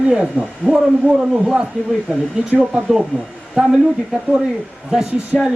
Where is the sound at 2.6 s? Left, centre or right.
Centre.